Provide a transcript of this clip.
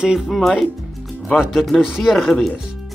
Sê vir my, was dit nou seer gewees?